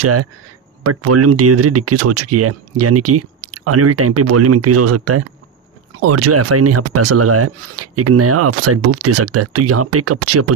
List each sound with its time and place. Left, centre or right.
0.0 s speech: right